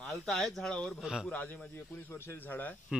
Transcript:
माल तर आहेत झाडावर भरपूर. आजही माझी 19 वर्षाची झाड आहे.